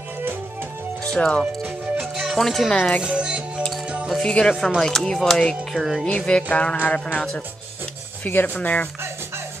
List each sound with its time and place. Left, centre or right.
1.1 s speech: centre
2.0 s music: centre
2.3 s speech: centre
2.7 s music: centre
3.0 s music: centre
4.2 s speech: centre
4.6 s speech: centre
5.8 s speech: centre
6.0 s music: centre
6.8 s speech: left
8.2 s speech: left
8.5 s music: left